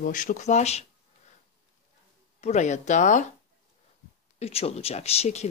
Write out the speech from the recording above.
Boşluk var. Buraya da 3 olacak şekilde.